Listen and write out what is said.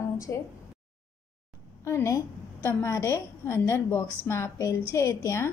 છે અને તમારે અંદર બોક્સમાં આપેલ છે ત્યાં.